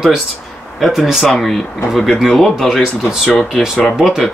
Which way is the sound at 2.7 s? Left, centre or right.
Centre.